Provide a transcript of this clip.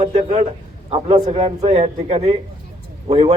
आपला सगळ्यांचं या ठिकाणी वहिवाट.